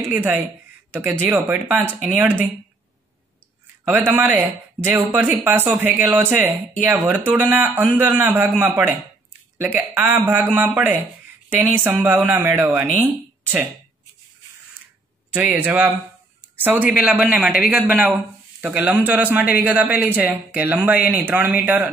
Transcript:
કેટલી થાય? તો કે 0.5, એની અડધી. હવે તમારે જે ઉપરથી પાસો ફેંકેલો છે એ આ વર્તુળના અંદરના ભાગમાં પડે, એટલે કે આ ભાગમાં પડે તેની સંભાવના મેળવવાની છે. જોઈએ જવાબ. સૌથી પહેલા બંને માટે વિગત બનાવો. તો કે લંબચોરસ માટે વિગત આપેલી છે કે લંબાઈ એની 3 મીટર.